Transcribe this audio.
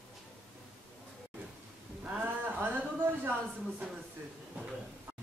Ha, Anadolu Ajansı mısınız siz?